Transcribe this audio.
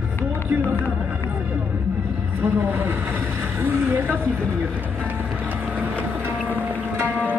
蒼穹の彼方がその思い、海へと沈みゆく。